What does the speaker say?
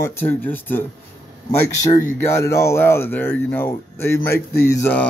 Want to, just to make sure you got it all out of there. You know, they make these